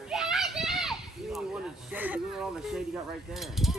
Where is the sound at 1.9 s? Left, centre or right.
Centre.